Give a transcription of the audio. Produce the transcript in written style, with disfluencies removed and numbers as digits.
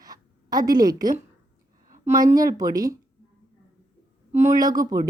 അതിലേക്ക് മഞ്ഞൾപ്പൊടി, മുളക് പൊടി.